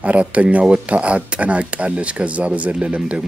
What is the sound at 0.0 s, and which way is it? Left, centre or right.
Speech, right.